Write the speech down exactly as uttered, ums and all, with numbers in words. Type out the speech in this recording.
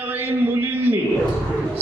वयीन मुलींनी.